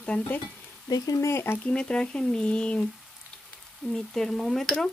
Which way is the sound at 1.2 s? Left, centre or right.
Left.